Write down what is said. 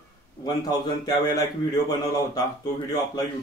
1000 त्यावेळेला एक व्हिडिओ बनवला होता. तो व्हिडिओ आपला.